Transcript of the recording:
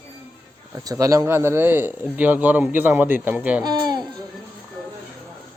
আচ্ছা, তাহলে আমাকে আন্দারে গরম কি জামা দিতাম কেন? হ্যাঁ।